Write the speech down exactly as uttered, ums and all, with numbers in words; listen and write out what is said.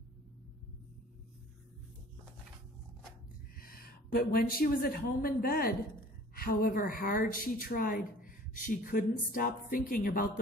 But when she was at home in bed, however hard she tried, she couldn't stop thinking about the